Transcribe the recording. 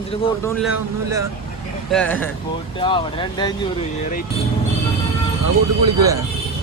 കോട്ടുമില്ല, ഒന്നുമില്ല. അവിടെ 2500. ആ കോട്ട് കുളിക്കൂലേ?